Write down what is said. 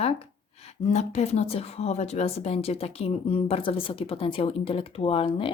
Na pewno cechować Was będzie taki bardzo wysoki potencjał intelektualny.